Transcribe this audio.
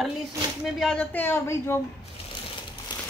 Early suit में भी आ जाते हैं और भाई जो।